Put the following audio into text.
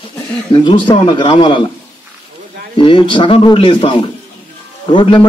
నేను చూస్తా ఉన్న గ్రామాలలో ఏ సగం రోడ్లు వేస్తా ఉన్నారు. రోడ్లు.